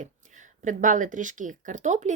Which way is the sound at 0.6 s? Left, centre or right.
Right.